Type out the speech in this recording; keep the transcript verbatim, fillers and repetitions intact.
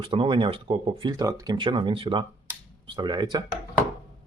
Встановлення ось такого поп-фільтра, таким чином він сюди вставляється.